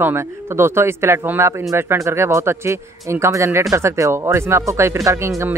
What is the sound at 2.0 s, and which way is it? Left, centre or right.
Speech, right.